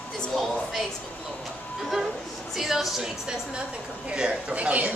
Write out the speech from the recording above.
This whole face will blow up. See those cheeks? That's nothing compared. Yeah, they get